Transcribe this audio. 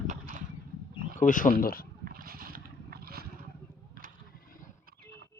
খুবই সুন্দর।